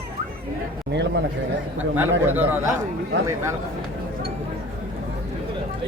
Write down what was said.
நீளமான மேலே போட்டு.